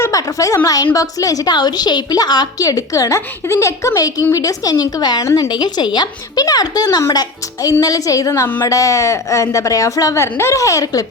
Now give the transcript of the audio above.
Butterfly നമ്മൾ iron ബോക്സിൽ വെച്ചിട്ട് ആ ഒരു ഷേപ്പിൽ ആക്കി എടുക്കുകയാണ്. ഇതിന്റെയൊക്കെ മേക്കിംഗ് വീഡിയോസ് ഞാൻ നിങ്ങൾക്ക് വേണമെന്നുണ്ടെങ്കിൽ ചെയ്യാം. പിന്നെ അടുത്തത് നമ്മുടെ ഇന്നലെ ചെയ്ത നമ്മുടെ എന്താ പറയുക ഫ്ലവറിന്റെ ഒരു ഹെയർ ക്ലിപ്പ്.